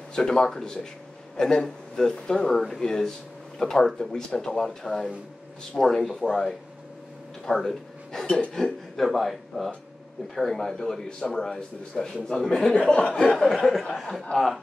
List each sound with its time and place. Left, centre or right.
0.1 s a man's voice: centre
4.1 s a man's voice: left
7.4 s a man's voice: centre
12.8 s chuckle: left
13.6 s speech: centre
14.2 s a man's voice: centre